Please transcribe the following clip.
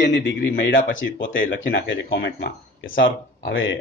એની degree મળ્યા પછી પોતે લખી નાખે છે કોમેન્ટમાં કે સર, હવે.